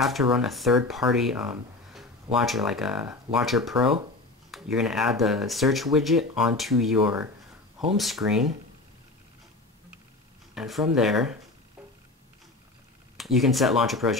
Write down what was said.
Have to run a third-party launcher like a LauncherPro. You're going to add the search widget onto your home screen, and from there you can set LauncherPro.